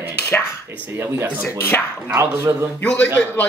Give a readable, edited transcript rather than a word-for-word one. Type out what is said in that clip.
They said, yeah, we got something for you. Algorithm. You like.